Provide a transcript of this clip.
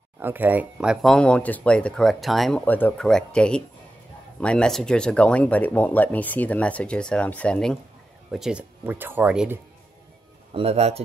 Okay, my phone won't display the correct time or the correct date. My messages are going, but it won't let me see the messages that I'm sending, which is retarded. I'm about to